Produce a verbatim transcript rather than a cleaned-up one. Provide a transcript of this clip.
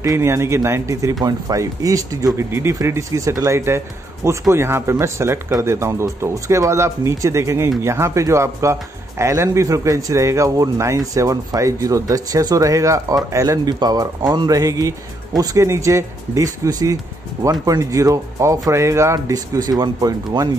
यानी कि तिरानवे पॉइंट पाँच ईस्ट, जो कि DD free dish की सैटेलाइट है, उसको यहाँ पे मैं सेलेक्ट कर देता हूँ दोस्तों। उसके बाद आप नीचे देखेंगे यहाँ पे जो आपका L N B frequency रहेगा वो nine seven five zero दस छः सौ रहेगा और L N B power on रहेगी। उसके नीचे dish Q C one point zero off रहेगा, dish Q C one point one।